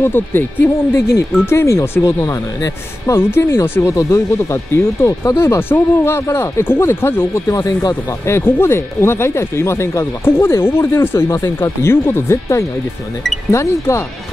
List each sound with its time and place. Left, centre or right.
0.0 s speech: left
3.2 s speech: left
3.9 s speech: left
8.3 s speech: left